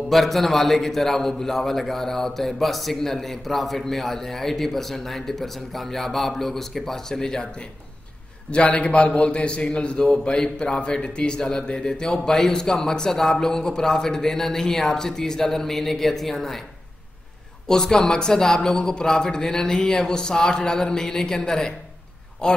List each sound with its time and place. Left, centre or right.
0.1 s a man's voice: centre
8.5 s a man's voice: left; by 16.6 s centre
17.6 s a man's voice: centre